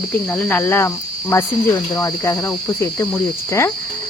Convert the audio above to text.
எடுத்திங்கனாலும் நல்லா மசிஞ்சு வந்துடும். அதுக்காக தான் உப்பு சேர்த்து மூடி வச்சுட்டேன்.